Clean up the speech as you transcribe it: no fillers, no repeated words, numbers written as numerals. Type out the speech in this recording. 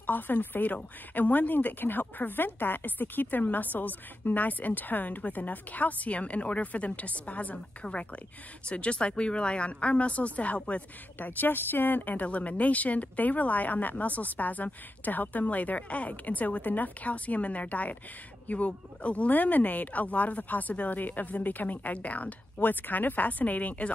Often fatal. And one thing that can help prevent that is to keep their muscles nice and toned with enough calcium in order for them to spasm correctly. So just like we rely on our muscles to help with digestion and elimination, they rely on that muscle spasm to help them lay their egg. And so with enough calcium in their diet, you will eliminate a lot of the possibility of them becoming egg bound. What's kind of fascinating is